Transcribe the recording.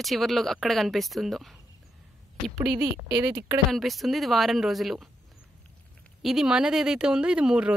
చివరిలో అక్కడ కనిపిస్తుందో. ఇప్పుడు ఇది ఏదైతే ఇక్కడ కనిపిస్తుందో ఇది వారం రోజులు, ఇది మనది ఏదైతే ఉందో ఇది 3 రోజులు.